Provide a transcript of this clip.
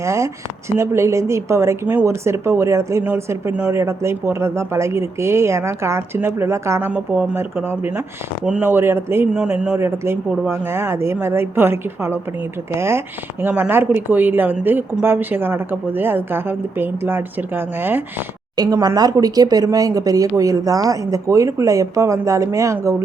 சின்ன பிள்ளையிலேருந்து இப்போ வரைக்குமே ஒரு செருப்பை ஒரு இடத்துலையும் இன்னொரு செருப்பை இன்னொரு இடத்துலையும் போடுறது தான் பழகிருக்கு. ஏன்னா சின்ன பிள்ளைலாம் காணாமல் போகாமல் இருக்கணும் அப்படின்னா ஒன்று ஒரு இடத்துலையும் இன்னொன்று இன்னொரு இடத்துலையும் போடுவாங்க. அதே மாதிரி தான் இப்போ வரைக்கும் ஃபாலோ பண்ணிக்கிட்டு இருக்கேன். எங்கள் மன்னார்குடி கோயிலில் வந்து கும்பாபிஷேகம் நடக்க போகுது. அதுக்காக வந்து பெயிண்ட்லாம் அடிச்சிருக்காங்க. எங்கள் மன்னார்குடிக்கே பெருமை எங்கள் பெரிய கோயில் தான். இந்த கோயிலுக்குள்ளே எப்போ வந்தாலுமே அங்கே உள்ள.